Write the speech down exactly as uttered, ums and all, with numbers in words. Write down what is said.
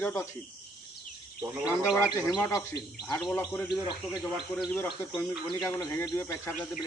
Toxin চন্দ্রবড়া হচ্ছে haemotoxin, heart block করে দিবে, রক্তকে জমাট করে দিবে, রক্তের কণিকাগুলো ভেঙে দিবে, পেচ্ছাপ যাতে।